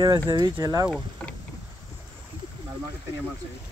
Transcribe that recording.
Lleva el ceviche el agua. Normal que tenía más ceviche.